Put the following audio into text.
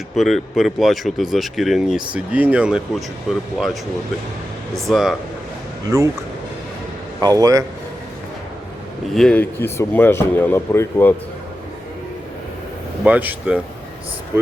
Переплачувати за шкіряні сидіння, не хочуть переплачувати за люк, але є якісь обмеження. Наприклад, бачите,